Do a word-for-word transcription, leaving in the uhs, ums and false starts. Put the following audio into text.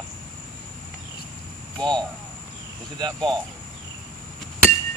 Ball. Look at that ball.